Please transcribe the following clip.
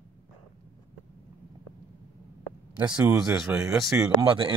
Let's see who's this right here. Let's see. I'm about to end.